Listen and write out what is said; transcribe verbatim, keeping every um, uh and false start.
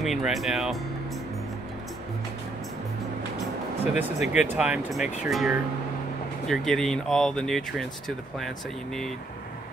Right now. So this is a good time to make sure you're you're getting all the nutrients to the plants that you need.